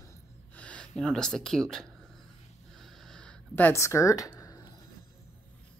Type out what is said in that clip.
You know, just a cute bed skirt.